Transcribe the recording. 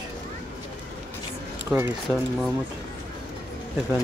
Kabristan Mahmut Efendi.